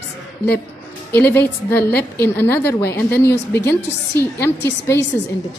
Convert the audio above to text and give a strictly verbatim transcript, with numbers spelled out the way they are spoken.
Lip elevates the lip in another way, and then you begin to see empty spaces in between.